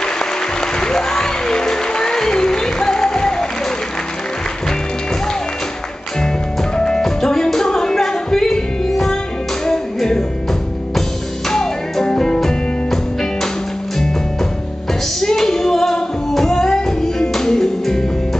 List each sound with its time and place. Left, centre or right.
0.7 s music: centre
6.8 s music: centre
15.1 s music: centre